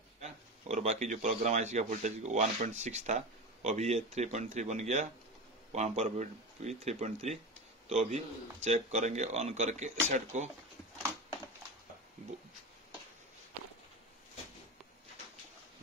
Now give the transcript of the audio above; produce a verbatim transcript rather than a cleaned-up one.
और बाकी जो प्रोग्राम आईसी का voltage one point six था, अभी ये three point three बन गया, वहाँ पर भी three point three. तो अभी चेक करेंगे ऑन करके सेट को।